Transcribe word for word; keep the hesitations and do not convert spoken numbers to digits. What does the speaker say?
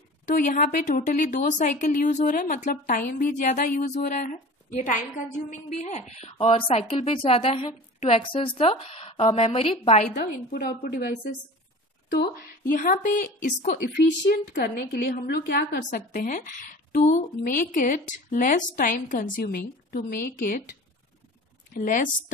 तो यहाँ पे टोटली दो साइकिल यूज हो रहे हैं, मतलब टाइम भी ज्यादा यूज हो रहा है, ये टाइम कंज्यूमिंग भी है और साइकिल भी ज्यादा है to access the memory by the input output devices. तो यहाँ पे इसको इफिशियंट करने के लिए हम लोग क्या कर सकते हैं, to make it less time consuming, to make it less.